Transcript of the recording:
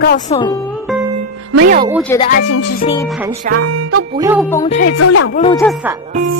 告诉你，没有物质的爱情只是一盘沙，都不用风吹，走两步路就散了。